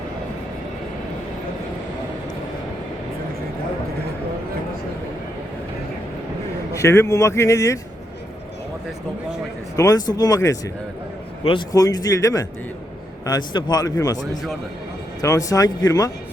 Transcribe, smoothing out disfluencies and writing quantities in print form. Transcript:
Şefim, bu makine nedir? Domates toplama makinesi. Domates toplama makinesi. Evet abi. Burası koyuncu değil, değil mi? Değil. Ha, siz de farklı firmasınız. Oyuncu orada. Tamam, siz hangi firma?